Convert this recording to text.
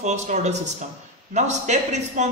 First order system. Now step response.